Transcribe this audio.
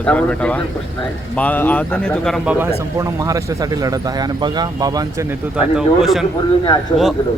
रोजगार भेटावा. आदरणीय तुकाराम बाबा हे संपूर्ण महाराष्ट्रासाठी लढत आहे आणि बघा, बाबांच्या नेतृत्वात उपोषण व.